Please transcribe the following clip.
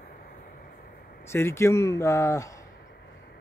ശരിക്കും.